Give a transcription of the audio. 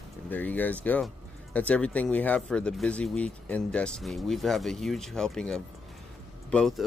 And there you guys go. That's everything we have for the busy week in Destiny. We have a huge helping of both.